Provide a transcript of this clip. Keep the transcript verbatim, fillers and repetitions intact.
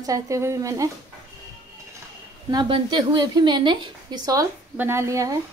चाहते हुए भी मैंने ना बनते हुए भी मैंने ये शॉल बना लिया है।